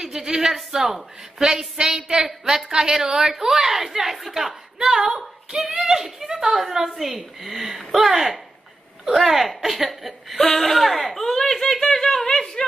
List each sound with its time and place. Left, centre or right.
0.0 s a woman's voice: centre
5.5 s speech: right
5.9 s a woman's voice: centre
9.6 s a sound: centre
11.4 s speech: centre
12.3 s a sound: centre